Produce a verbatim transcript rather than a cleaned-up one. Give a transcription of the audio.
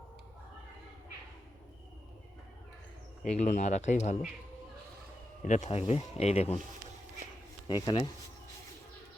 এগুলো না রাখাই ভালো, এটা থাকবে। এই দেখুন এখানে।